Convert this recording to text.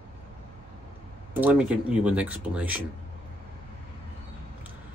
Let me give you an explanation.